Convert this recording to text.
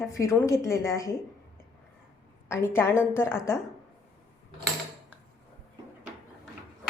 फिरून घेतलेल्या आहे आणि त्यानंतर आता.